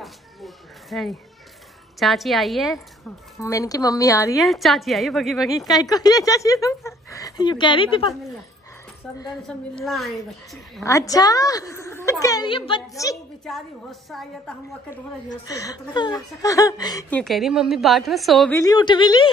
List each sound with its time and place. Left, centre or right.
0.0 s a sound: centre
2.0 s a woman's voice: centre
3.3 s a woman's voice: centre
4.4 s a woman's voice: centre
5.7 s a woman's voice: centre
9.5 s a woman's voice: centre
10.8 s a woman's voice: centre
13.5 s a woman's voice: centre
15.4 s a woman's voice: centre
17.2 s a woman's voice: centre